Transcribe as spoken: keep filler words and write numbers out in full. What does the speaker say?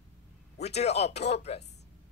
We did it on purpose.